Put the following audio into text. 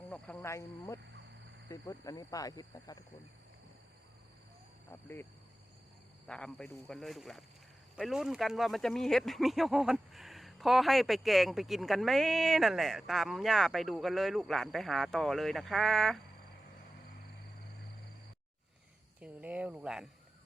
ข้างนอกข้างในมืด เต็มหมดอันนี้ป่าเห็ดนะคะทุกคน อัปเดต ตามไปดูกันเลยลูกหลาน ไปลุ้นกันว่ามันจะมีเห็ด มีหอน พอให้ไปแกงไปกินกันไหมนั่นแหละ ตามย่าไปดูกันเลยลูกหลานไปหาต่อเลยนะคะ เจอแล้วลูกหลาน